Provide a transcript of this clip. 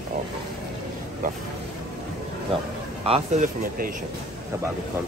Okay. Now, after the fermentation, tobacco comes.